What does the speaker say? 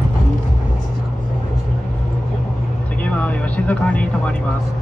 次は吉塚に停まります。